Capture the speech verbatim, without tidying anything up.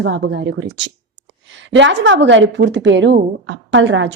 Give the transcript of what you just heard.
బాబు గారి గురించి. రాజబాబు గారి పూర్తి పేరు అప్పల్ రాజు.